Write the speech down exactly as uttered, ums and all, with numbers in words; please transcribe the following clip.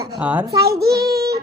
আর। Sayeedi.